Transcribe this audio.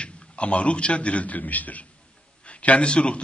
Ama ruhça diriltilmiştir. Kendisi ruhta.